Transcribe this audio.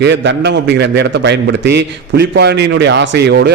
தண்டம் அப்படிங்கிற இந்த இடத்தை பயன்படுத்தி புலிப்பாணியினுடைய ஆசையோடு